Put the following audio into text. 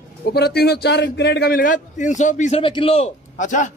ऊपर 304 ग्रेड का मिलेगा 320 रुपए किलो। अच्छा।